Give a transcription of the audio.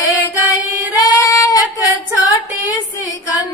गई रे एक छोटी सी।